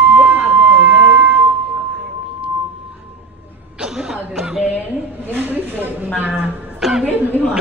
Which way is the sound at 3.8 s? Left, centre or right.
Centre.